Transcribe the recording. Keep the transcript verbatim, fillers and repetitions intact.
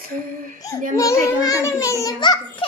Andiamo, ok, chiama.